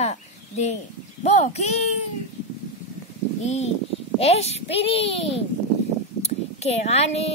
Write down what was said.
De Boquín y Espinín, que gane.